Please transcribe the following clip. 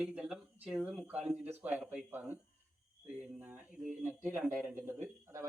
ഇതെല്ലാം ചെയ്തത് 3/4 ഇഞ്ചിന്റെ സ്ക്വയർ പൈപ്പാണ്. പിന്നെ ഇത് നെറ്റ് 2x2-ന്റെത്. അതേപോലെ.